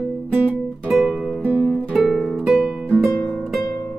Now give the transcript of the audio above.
(no speech)